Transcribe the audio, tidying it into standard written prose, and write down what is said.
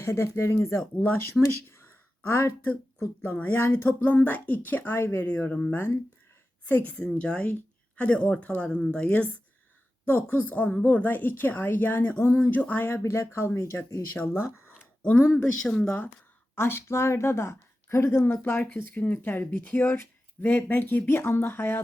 Hedeflerinize ulaşmış, artık kutlama. Yani toplamda 2 ay veriyorum ben. 8. ay. Hadi ortalarındayız. 9, 10 burada 2 ay, yani 10. aya bile kalmayacak inşallah. Onun dışında aşklarda da kırgınlıklar, küskünlükler bitiyor ve belki bir anda hayat.